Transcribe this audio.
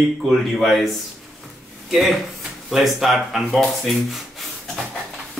Cool device. Okay, let's start unboxing.